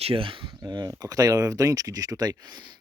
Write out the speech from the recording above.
Koktajlowe w doniczki gdzieś tutaj.